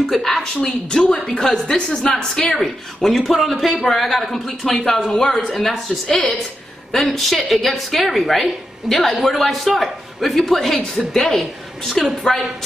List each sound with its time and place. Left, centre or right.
0.1 s speech: centre
2.5 s speech: centre
5.5 s speech: centre